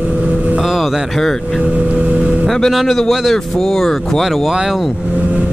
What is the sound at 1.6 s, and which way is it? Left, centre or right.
Vehicle, right.